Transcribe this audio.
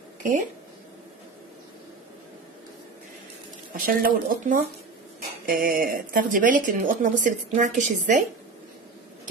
Okay، عشان لو القطنه تاخدي بالك ان القطنه بصي بتتنعكش إزاي.